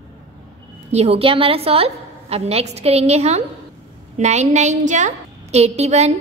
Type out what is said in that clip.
ये हो गया हमारा सॉल्व। अब नेक्स्ट करेंगे हम 9 9 जा 81।